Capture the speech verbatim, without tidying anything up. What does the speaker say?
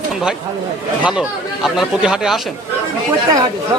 ভাই ভালো, আপনারা প্রতি হাটে আসেন? প্রত্যেক হাটে।